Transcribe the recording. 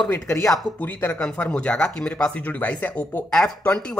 और वेट करिए, आपको पूरी तरह कंफर्म हो जाएगा कि मेरे पास ये जो डिवाइस है Oppo F21।